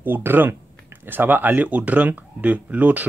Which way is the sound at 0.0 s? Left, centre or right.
Right.